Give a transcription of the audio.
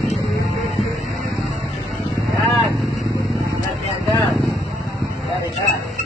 Yan. Yan, yan, yan. Yan, yan.